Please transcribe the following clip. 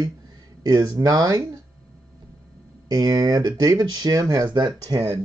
Is 9. And David Shim has that 10.